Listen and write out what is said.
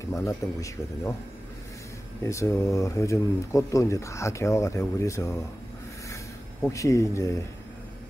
만났던 곳이거든요. 그래서 요즘 꽃도 이제 다 개화가 되고 그래서 혹시 이제